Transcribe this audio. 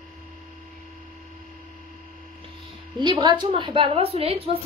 اللي بغاتو مرحبا على الراس والعين. تواصل.